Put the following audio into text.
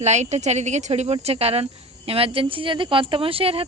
লাইটটা চারিদিকে ছড়িয়ে পড়ছে, কারণ এমার্জেন্সি যদি কর্তামশাইয়ের হাত।